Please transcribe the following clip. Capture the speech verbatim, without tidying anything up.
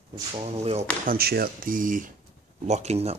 And finally I'll punch out the locking nut.